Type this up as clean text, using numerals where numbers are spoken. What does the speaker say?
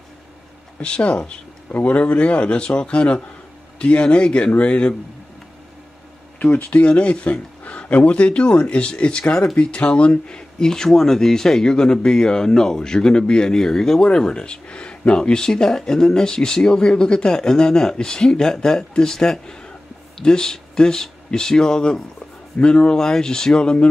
Cells, or whatever they are. That's all kind of DNA getting ready to do its DNA thing. And what they're doing is it's got to be telling each one of these, hey, you're going to be a nose, you're going to be an ear, you're going to, whatever it is. Now, you see that? And then this, you see over here, look at that, and then that. You see that, that, this, that, this, this. You see all the mineralized, you see all the mineralized.